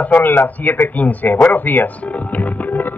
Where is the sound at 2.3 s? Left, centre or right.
Left.